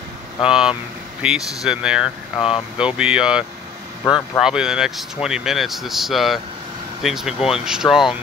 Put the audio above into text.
Pieces in there. They'll be burnt probably in the next 20 minutes. This thing's been going strong.